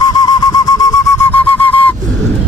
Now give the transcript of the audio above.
(no speech)